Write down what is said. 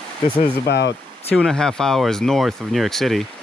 This is about 2.5 hours north of New York City.